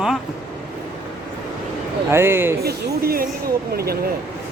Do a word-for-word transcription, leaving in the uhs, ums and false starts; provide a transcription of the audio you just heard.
அது இங்கே ஜூடியோ எங்கெங்க ஓப்பன் பண்ணிக்காங்க?